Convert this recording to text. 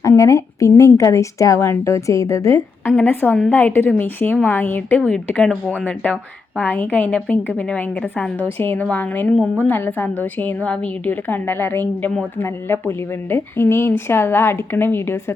അങ്ങനെ പിന്നെ എനിക്കത് ഇഷ്ടമാവാണ് കേട്ടോ ചെയ്തത്. അങ്ങനെ സ്വന്തമായിട്ടൊരു മെഷീൻ വാങ്ങിയിട്ട് വീട്ടിൽ പോകുന്നു കേട്ടോ. വാങ്ങി കഴിഞ്ഞപ്പോൾ എനിക്ക് പിന്നെ ഭയങ്കര സന്തോഷമായിരുന്നു. വാങ്ങുന്നതിന് മുമ്പും നല്ല സന്തോഷമായിരുന്നു. ആ വീഡിയോയിൽ കണ്ടാലറിയാം എന്റെ മുഖത്ത് നല്ല പൊലിവുണ്ട്. ഇനി ഇൻഷാ അള്ളാ അടിക്കണ വീഡിയോസൊക്കെ.